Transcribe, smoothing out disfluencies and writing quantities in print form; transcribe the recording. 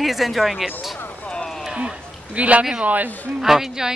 He's enjoying it. We love him all. I'm enjoying.